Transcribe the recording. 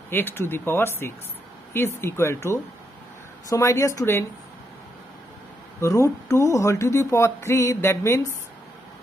X to the power 6 is equal to, so my dear student, root 2 whole to the power 3, that means